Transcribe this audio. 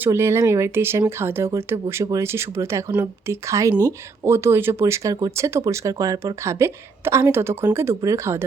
চলে এলাম এ বাড়িতে এসে আমি খাওয়া দাওয়া করতে বসে পড়েছি। সুব্রত এখন অবধি খায়নি, ও তো ওই যে পরিষ্কার করছে, তো পরিষ্কার করার পর খাবে। তো আমি ততক্ষণকে দুপুরের খাওয়া দাওয়া।